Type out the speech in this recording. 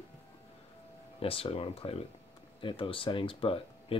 Necessarily want to play with at those settings, but it